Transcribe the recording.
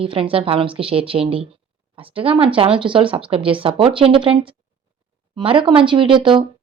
Me friends and ఫ్యామిలీస్కి share చేయండి. ఫస్ట్గా మన ఛానల్ చూసే వాళ్ళు సబ్స్క్రైబ్ చేసి సపోర్ట్ చేయండి ఫ్రెండ్స్. మరొక మంచి వీడియోతో.